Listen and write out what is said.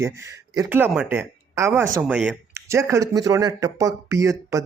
એટલા માટે આવા સમયે જે ખેડૂત મિત્રોને ટપક પિયત.